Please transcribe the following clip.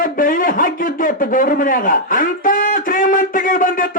ಬೆಳ್ಳಿ ಹಾಕಿದ್ದು ಅಂತ ಗೌಡ್ರ ಮನ್ಯಾಗ. ಅಂತ ಶ್ರೀಮಂತಿಗೆ ಬಂದಿತ್ತು.